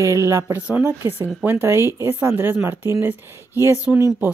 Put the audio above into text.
La persona que se encuentra ahí es Andrés Martínez y es un impostor.